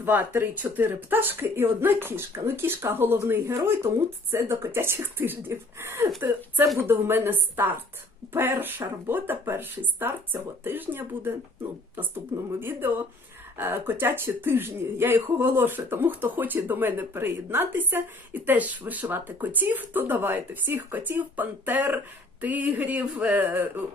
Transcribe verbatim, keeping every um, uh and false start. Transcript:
Два, три, чотири пташки і одна кішка. Ну, кішка головний герой, тому це до котячих тижнів. То це буде в мене старт. Перша робота, перший старт цього тижня буде, ну, в наступному відео. Е, Котячі тижні. Я їх оголошую, тому хто хоче до мене приєднатися і теж вишивати котів, то давайте всіх котів, пантер, тигрів, е,